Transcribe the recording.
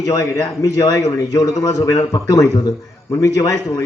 जेवाय गेल्या, मी जेवाय गेलो नाही. जेवलं तर मला झोप येणार पक्क माहिती होतं, म्हणून मी जेवायच.